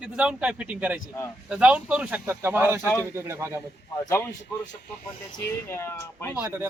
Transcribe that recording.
तिथे जाऊन काय फिटिंग करायची, तर जाऊन करू शकतात का महाराष्ट्राच्या वेगवेगळ्या भागामध्ये? जाऊन करू शकतो, पण त्याची हो, मग आता.